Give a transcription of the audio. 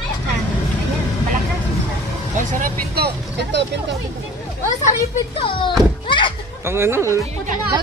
Ay, sarap pinto. Pinto, pinto, pinto. Oh, saripin to. Oh. Ang ano?